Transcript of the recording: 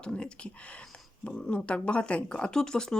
Нитки. Ну, так, багатенько. А тут в основному.